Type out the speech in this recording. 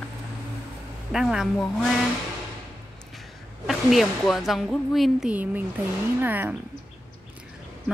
Đang là mùa hoa. Đặc điểm của dòng Goodwin thì mình thấy là.